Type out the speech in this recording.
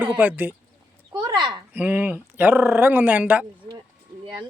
ఉడికిపోద్ది. కూర. ఎర్రంగా ఉంది ఎండ. ఎండ.